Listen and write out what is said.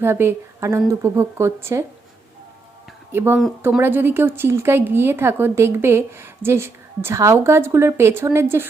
ভাবে আনন্দ উপভোগ করছে। এবং তোমরা যদি কেউ চিল্কায় গিয়ে থাকো, দেখবে যে ঝাউ গাছগুলোর পেছনের যে